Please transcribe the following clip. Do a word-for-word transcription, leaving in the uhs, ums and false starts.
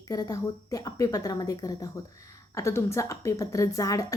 करत आहोत ते आप्पेपत्रामध्ये करत आहोत. आता तुमचं आप्पेपत्र जाड.